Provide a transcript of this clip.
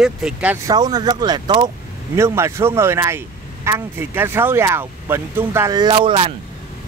Thịt cá sấu nó rất là tốt, nhưng mà số người này ăn thịt cá sấu vào bệnh chúng ta lâu lành.